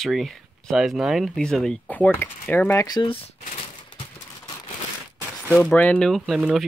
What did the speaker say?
Size 9. These are the Quarq Airmaxes. Still brand new. Let me know if you